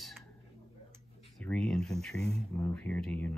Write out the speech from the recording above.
3 infantry move here to